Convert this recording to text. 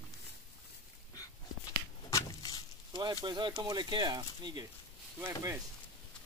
Suave pues a ver cómo le queda, Miguel. Suave pues.